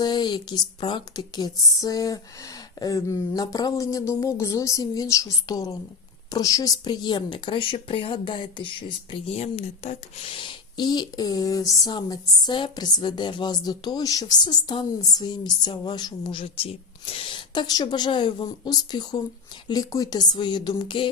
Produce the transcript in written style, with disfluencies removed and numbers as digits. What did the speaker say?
Якісь практики, це направлення думок зовсім в іншу сторону. Про щось приємне, краще пригадайте щось приємне, так? І саме це призведе вас до того, що все стане на свої місця у вашому житті. Так що бажаю вам успіху, лікуйте свої думки.